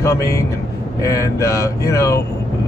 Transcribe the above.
Coming, and you know,